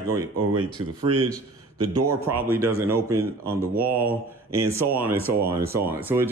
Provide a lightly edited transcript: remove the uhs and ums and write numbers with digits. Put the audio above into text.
Go away to the fridge. The door probably doesn't open on the wall, and so on and so on and so on. So it